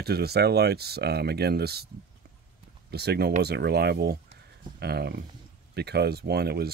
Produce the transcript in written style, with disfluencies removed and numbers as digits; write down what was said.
To the satellites, again, the signal wasn't reliable because one, it was